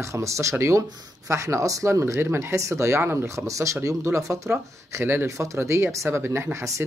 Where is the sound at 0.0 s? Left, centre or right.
Right.